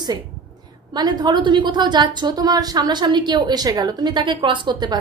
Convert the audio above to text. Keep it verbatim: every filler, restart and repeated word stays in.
মানে ধরো তুমি কোথাও যাচ্ছ, তোমার সামনাসামনি কেউ এসে গেল, তুমি তাকে ক্রস করতে পারছো।